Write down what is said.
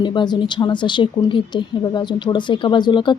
बाजूने छान असं शेकून घेते. हे बघा, अजून थोडंसं एका बाजूला.